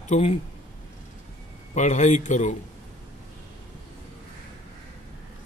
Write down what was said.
तुम पढ़ाई करो।